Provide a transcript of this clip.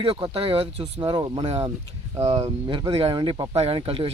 Video కొత్తగా ఎవరైతే చూస్తున్నారో మన మిరపది కానివ్వండి, పప్పాయి కానీ కల్టివేషన్.